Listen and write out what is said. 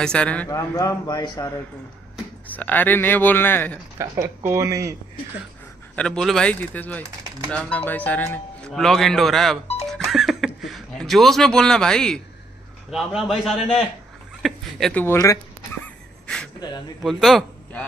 भाई सारे ने। राम राम भाई सारे को। सारे नहीं बोलना है, को नहीं। अरे बोलो भाई जीतेश भाई, राम राम भाई सारे ने। ब्लॉग एंड हो रहा है अब। जोश में बोलना भाई। राम राम भाई सारे ने। ए तू बोल रहे, बोल तो। क्या?